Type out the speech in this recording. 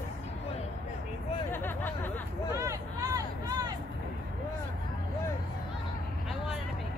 I wanted to make